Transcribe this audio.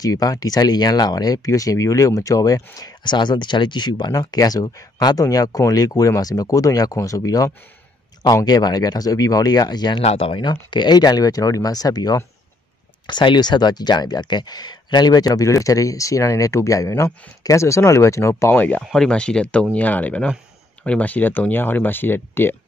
ကြည့်ပါ။ဒီ site လေးရမ်းလာပါတယ်။ပြီးလို့ရှိရင်ဗီဒီယိုလေးကိုမကျော်ပဲအစအဆုံးတခြားလေးကြည့်ရှုပါနော်။ကဲဆို53ညခွန်49ထဲမှာဆိုရင်939ခွန်ဆိုပြီးတော့အောင်ခဲ့ပါတယ်ဗျ။ဒါဆိုအပီပေါက်လေးကအရမ်းလှသွားပြီနော်။ကဲအဲ့ဒီတိုင်းလေးပဲကျွန်တော်တို့ဒီမှာဆက်ပြီးတော့ site လေးဆက်သွားကြည့်ကြမယ်ဗျ။ကဲအဲ့တိုင်းလေးပဲကျွန်တော်ဗီဒီယိုလေးချက်လေးရှင်းနေနဲ့တိုးပြရမယ်နော်။ကဲဆိုဆွမ်းတော်လေးပဲကျွန်တော်ပေါင်းမယ်ဗျ။ဟောဒီမှာရှိတဲ့3ညရတယ်ဗျနော်။ဟောဒီမှာရှိတဲ့3ညဟောဒီမှာရှိတဲ့1။